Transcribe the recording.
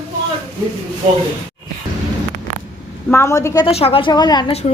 মামদিকে তো সকাল সকাল রান্না শুরু।